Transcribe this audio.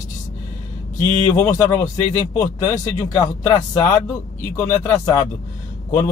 Que eu vou mostrar para vocês a importância de um carro traçado e quando é traçado. Quando